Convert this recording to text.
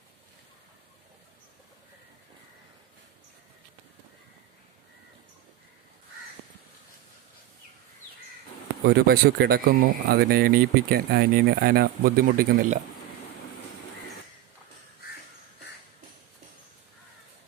ഒരു പശു കിടക്കുന്നു, അതിനെ എണീപ്പിക്കാൻ അതിനെ ബുദ്ധിമുട്ടിക്കുന്നില്ല.